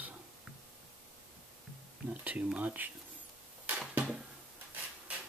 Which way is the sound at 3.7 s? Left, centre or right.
Centre.